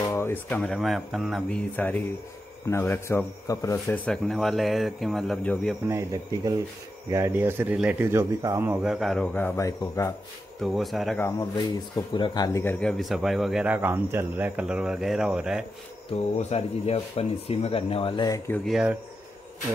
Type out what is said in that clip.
तो इस कमरे में अपन अभी सारी अपना वर्कशॉप का प्रोसेस रखने वाले हैं कि मतलब जो भी अपने इलेक्ट्रिकल गाड़ियों से रिलेटिव जो भी काम होगा, कारों का, बाइकों का, तो वो सारा काम अब भाई इसको पूरा खाली करके अभी सफाई वगैरह काम चल रहा है, कलर वगैरह हो रहा है, तो वो सारी चीज़ें अपन इसी में करने वाले हैं। क्योंकि यार।